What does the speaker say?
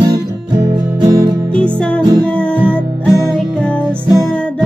Ti sangat ay kalsada.